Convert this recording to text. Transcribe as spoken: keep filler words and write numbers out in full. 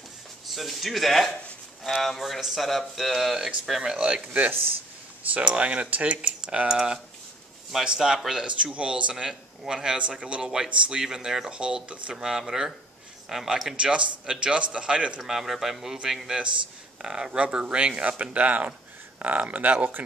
So to do that, um, we're gonna set up the experiment like this. So I'm gonna take uh, my stopper that has two holes in it. One has like a little white sleeve in there to hold the thermometer. Um, I can just adjust the height of the thermometer by moving this uh, rubber ring up and down, um, and that will